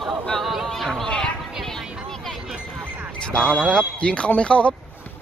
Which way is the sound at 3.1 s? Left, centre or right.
Centre.